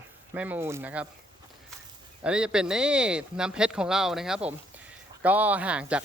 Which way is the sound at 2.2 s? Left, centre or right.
Centre.